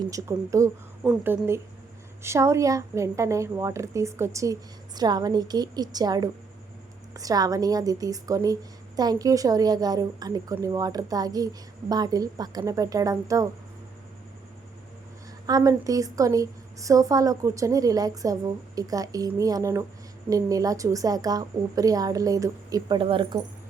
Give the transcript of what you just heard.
కుంటూ ఉంటుంది. శౌర్య వెంటనే వాటర్ తీసుకొచ్చి శ్రావణికి ఇచ్చాడు. శ్రావణి అది తీసుకొని thank you శౌర్య గారు అని కొన్ని వాటర్ తాగి బాటిల్ పక్కన పెట్టడంతో ఆమెను తీసుకొని సోఫాలో కూర్చొని రిలాక్స్ అవ్వు, ఇక ఏమీ అనను, నిన్నిలా చూశాక ఊపిరి ఆడలేదు ఇప్పటి వరకు.